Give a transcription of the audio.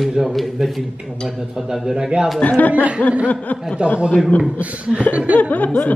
Nous mettre au moins Notre-Dame de la Garde, un tampon d'égout.